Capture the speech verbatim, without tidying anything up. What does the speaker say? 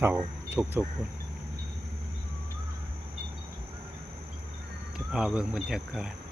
าทุกๆคน จะพาเบิ่งบรรยากาศ